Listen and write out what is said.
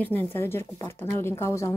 Neînțelegeri cu partenerul din cauza